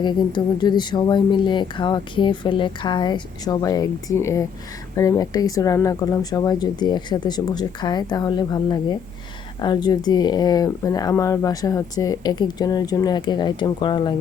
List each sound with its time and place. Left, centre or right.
0.0 s speech: centre